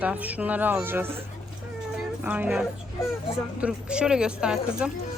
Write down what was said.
Şunları alacağız. Aynen. Dur şöyle göster kızım.